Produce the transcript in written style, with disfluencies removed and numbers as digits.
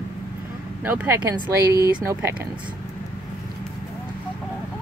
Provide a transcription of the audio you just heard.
No peckins, ladies. No peckins.